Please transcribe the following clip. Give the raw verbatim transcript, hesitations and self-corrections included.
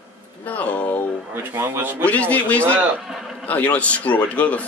No. Which one was? Which one We just need. We just need. Oh, you know what? Screw it. Go to the.